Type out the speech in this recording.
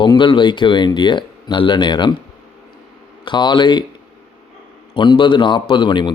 பொங்கல் வைக்க வேண்டிய நல்ல நேரம் காலை 9:40 மணி.